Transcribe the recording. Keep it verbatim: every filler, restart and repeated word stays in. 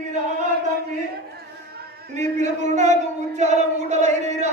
రా తమ్మి, నీ పిలుపులు నాకు ముత్యాల మూటలైనరా.